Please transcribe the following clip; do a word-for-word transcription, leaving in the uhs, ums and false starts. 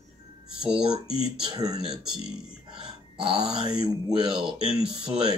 For eternity, I will inflict.